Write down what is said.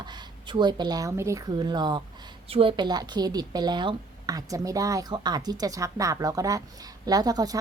ช่วยไปแล้วไม่ได้คืนหรอก ช่วยไปแล้วเครดิตไปแล้วอาจจะไม่ได้เขาอาจที่จะชักดาบเราก็ได้ แล้วถ้าเขาชัก